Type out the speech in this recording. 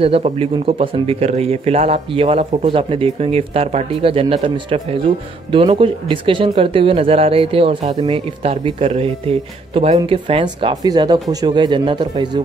ज़्यादा पब्लिक उनको पसंद भी कर रही है। फिलहाल आप ये वाला फोटोज़ आपने देखे होंगे इफ्तार पार्टी का, जन्नत और मिस्टर फैजू दोनों को डिस्कशन करते हुए नजर आ रहे थे और साथ में इफ्तार भी कर रहे थे। तो भाई उनके फैंस काफ़ी ज़्यादा खुश हो गए जन्नत और फैजू।